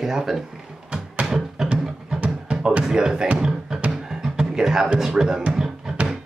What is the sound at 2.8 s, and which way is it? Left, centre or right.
Speech, centre.